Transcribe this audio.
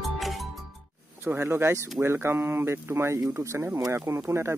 So hello guys, welcome back to my YouTube channel. মই আকৌ নতুন এটা।